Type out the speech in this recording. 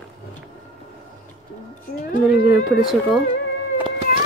And then you're going to put a circle.